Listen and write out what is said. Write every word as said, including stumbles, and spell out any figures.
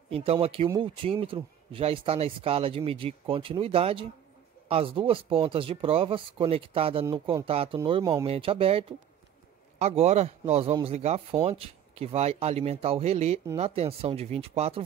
Então aqui o multímetro já está na escala de medir continuidade. As duas pontas de provas conectadas no contato normalmente aberto. Agora nós vamos ligar a fonte que vai alimentar o relé na tensão de vinte e quatro.